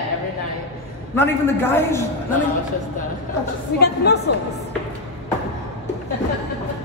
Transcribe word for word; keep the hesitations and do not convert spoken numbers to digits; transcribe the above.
Every night. Not even the guys? Not even. No, it's just uh, We got the muscles.